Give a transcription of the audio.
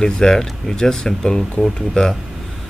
Is that you just simple go to the